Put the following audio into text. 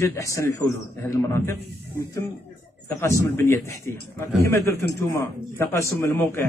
أحسن الحلول لهذه المناطق ويتم تقاسم البنية التحتية كما درتم أنتم تقاسم الموقع.